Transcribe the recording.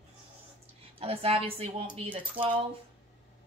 Now this obviously won't be the 12.